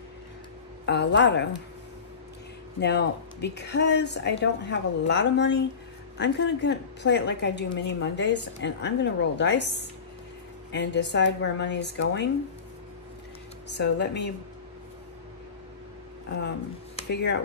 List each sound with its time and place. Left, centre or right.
0.8 s a woman's voice: left
2.8 s a woman's voice: left
13.7 s a woman's voice: left
16.9 s music: left